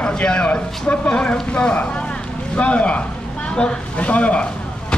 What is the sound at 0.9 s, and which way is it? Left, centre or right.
Speech, left.